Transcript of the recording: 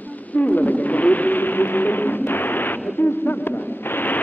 Do you ever get the mood to I do sometimes.